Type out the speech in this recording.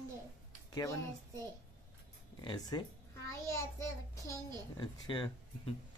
क्या बना? ऐसे। ऐसे? हाँ, ये ऐसे रखेंगे। अच्छा।